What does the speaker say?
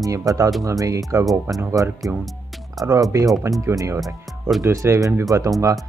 ये बता दूंगा मैं कि कब ओपन होगा और क्यों, और अभी ओपन क्यों नहीं हो रहा है। और दूसरे इवेंट भी बताऊंगा।